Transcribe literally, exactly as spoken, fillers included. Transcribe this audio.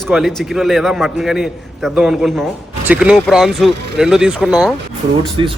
తీసుకోవాలి. చికెన్ లేదా మటన్ కానీ తెద్దాం అనుకుంటున్నాం. చికెన్, ప్రాన్స్ రెండు తీసుకున్నాం. ఫ్రూట్స్.